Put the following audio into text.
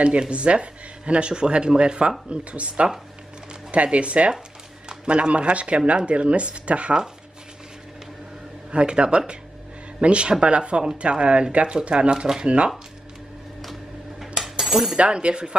ندير بزاف. هنا شوفوا هاد المغرفه المتوسطة تاع dessert، ما نعمرهاش كاملة، ندير النصف تاعها هكذا برك. مانيش حابة la forme تاع الكاطو تاعنا تروح لنا. ونبدا ندير في.